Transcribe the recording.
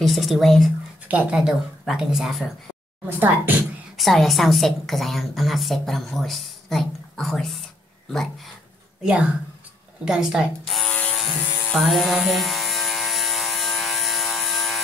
360 wave. Forget that though, rocking this afro. I'm gonna start. Sorry, I sound sick, because I'm not sick, but I'm hoarse. Like a horse. But, yo, I'm gonna start barring right here.